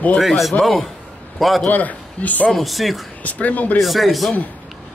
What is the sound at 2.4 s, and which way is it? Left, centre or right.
Speech, centre.